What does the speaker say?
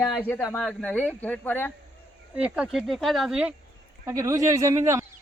આ છે તો અમારે નહીં ખેત પડ્યા. એક જ ખેત દેખાય આ જોઈએ, કારણ કે રોજ એવી જમીન છે.